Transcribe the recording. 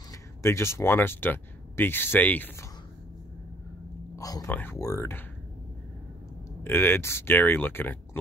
They just want us to be safe. Oh my word. It's scary looking at.